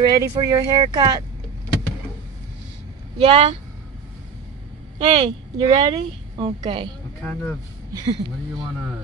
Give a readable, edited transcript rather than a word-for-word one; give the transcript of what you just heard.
Ready for your haircut? Yeah? Hey, you ready? Okay. What kind of, what do you want to?